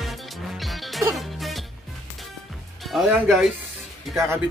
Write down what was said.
Ayan guys, ikakabit.